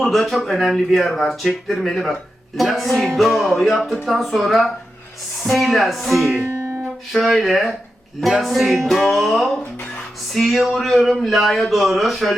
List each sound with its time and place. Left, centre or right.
0.0 s speech: centre
6.3 s music: right
7.1 s speech: centre